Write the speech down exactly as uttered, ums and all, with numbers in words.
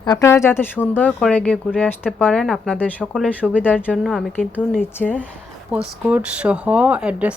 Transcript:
আপনারা যাতে সুন্দর করে গিয়ে ঘুরে আসতে পারেন, আপনাদের সকলের সুবিধার জন্য আমি কিন্তু নিচে পোস্টকোড সহ অ্যাড্রেস।